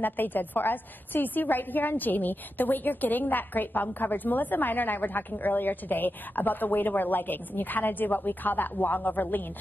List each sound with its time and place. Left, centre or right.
0.0 s a woman's voice: left